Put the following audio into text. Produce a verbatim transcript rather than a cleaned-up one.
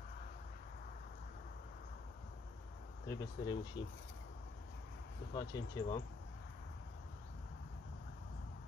Trebuie să reușim să facem ceva.